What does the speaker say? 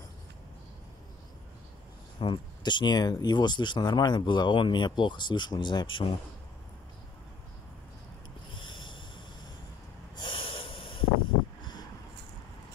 Он, точнее, его слышно нормально было, а он меня плохо слышал, не знаю почему.